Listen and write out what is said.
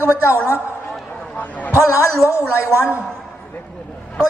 ข้าพเจ้ารัก พระหลานหลวงอุไรวัน ก็